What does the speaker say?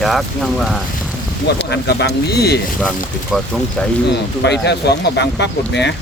จักยังว่า งวดว่าหันกระบังนี่ บางเป็นข้อสงสัยอยู่ ไปแค่สองมาบังปั๊บหมดแหม